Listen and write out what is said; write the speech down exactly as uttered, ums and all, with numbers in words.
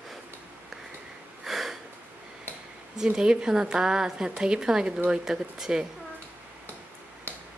지금 되게 편하다. 되게 편하게 누워있다, 그치?